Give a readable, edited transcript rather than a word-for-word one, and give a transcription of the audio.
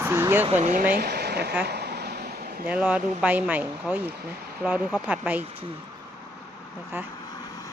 สีเยอะกว่านี้ไหมนะคะ เดี๋ยวรอดูใบใหม่ของเขาอีกนะ รอดูเขาผัดใบอีกที นะคะ